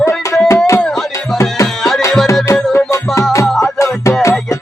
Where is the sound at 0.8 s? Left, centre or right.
Centre.